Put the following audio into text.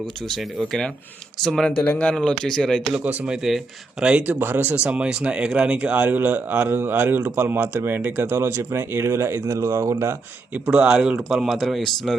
చూసేయండి, ఓకేనా? సో మనం తెలంగాణలో వచ్చేసి రైతుల కోసం అయితే రైతు భరోసా సంబంధించిన ఎకరానికి 6,000 రూపాయలు మాత్రమే అండి. గతంలో చెప్పిన 7,500 కాకుండా ఇప్పుడు 6,000 రూపాయలు మాత్రమే ఇస్తున్నారు.